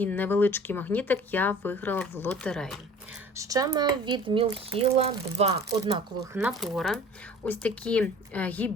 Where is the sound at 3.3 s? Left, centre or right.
Centre.